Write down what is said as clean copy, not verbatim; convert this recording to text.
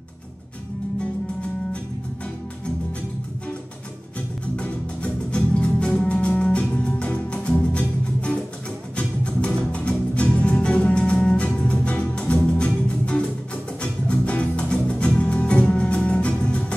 (no speech)